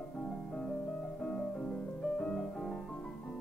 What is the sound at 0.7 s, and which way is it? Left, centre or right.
Music, left.